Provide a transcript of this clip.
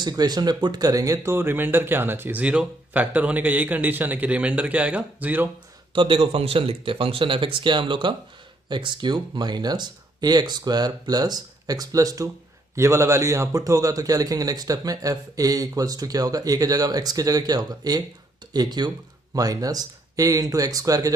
Equation में put करेंगे तो रिमाइंडर क्या आना चाहिए, जीरो। फैक्टर होने का यही कंडीशन है कि रिमाइंडर क्या आएगा, जीरो। तो अब देखो फंक्शन लिखते हैं, function F x क्या है हम लोग का, x cube minus a x square plus x plus 2। ये वाला वैल्यू यहाँ पुट होगा तो क्या लिखेंगे नेक्स्ट स्टेप में, F A equals to क्या होगा, ए के जगह एक्स के जगह क्या होगा ए, तो a cube minus a into x square के।